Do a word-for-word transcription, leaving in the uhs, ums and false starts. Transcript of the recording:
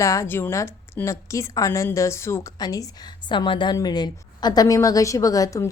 जीवनात नक्कीच आनंद, सुख आणि समाधान मिळेल. आता मी मगाशी बघा तुमच्या.